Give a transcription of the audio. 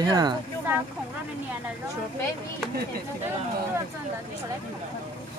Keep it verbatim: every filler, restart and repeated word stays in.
Ha.